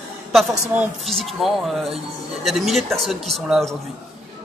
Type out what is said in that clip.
Pas forcément physiquement, il y a des milliers de personnes qui sont là aujourd'hui.